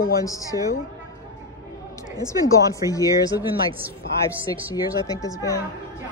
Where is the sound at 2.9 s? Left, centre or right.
Centre.